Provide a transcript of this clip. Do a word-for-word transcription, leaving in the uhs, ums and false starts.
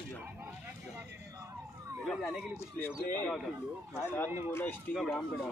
बेटा जाने के लिए कुछ ले। साहब ने बोला स्टिक राम पे डाल।